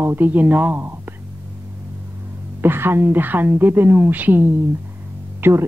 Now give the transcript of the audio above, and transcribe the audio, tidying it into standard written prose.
باده ناب. به خنده خنده بنوشیم.